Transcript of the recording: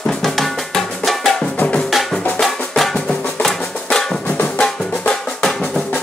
(no speech)